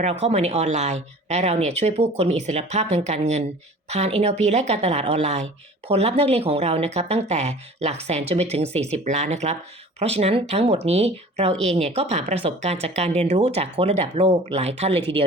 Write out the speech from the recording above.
เราเข้ามาในออนไลน์ และเราเนี่ยช่วยผู้คนมีอิสรภาพทางการเงิน ผ่าน NLP และการตลาดออนไลน์ ผลลัพธ์นักเรียนของเรานะครับตั้งแต่หลักแสนจนไปถึง 40 ล้านนะครับ เพราะฉะนั้นทั้งหมดนี้เราเองเนี่ยก็ผ่านประสบการณ์จากการเรียนรู้จากโค้ชระดับโลกหลายท่านเลยทีเดียว